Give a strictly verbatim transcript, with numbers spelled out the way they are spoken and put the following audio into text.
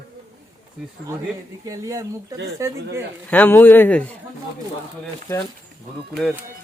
শ্রী শুভদীপ। হ্যাঁ, মুখ। শুভদীপ বাবু চলে এসেছেন গুরুকুলের।